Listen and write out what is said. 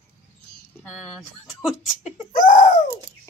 হ্যাঁ।